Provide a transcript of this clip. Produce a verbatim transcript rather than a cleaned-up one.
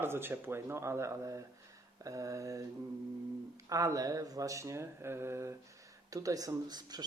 Bardzo ciepłej, no ale, ale, e, ale właśnie e, tutaj są.